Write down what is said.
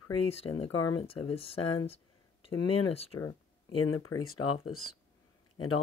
Priest and the garments of his sons to minister in the priest office. And